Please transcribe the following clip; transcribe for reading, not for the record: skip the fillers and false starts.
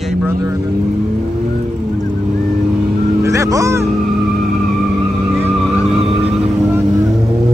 Brother right there. Is that Bun?